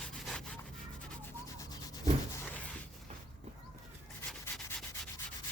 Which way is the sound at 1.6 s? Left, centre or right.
Centre.